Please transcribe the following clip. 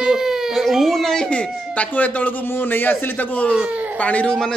ନାହିଁ, ତାକୁ ଯେତେବେଳକୁ ମୁଁ ନେଇ ଆସିଲି ତାକୁ ପାଣିରୁ ମାନେ।